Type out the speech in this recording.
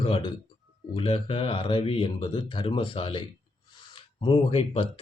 உலக அறவி என்பது தருமசாலை. மூவகை 10.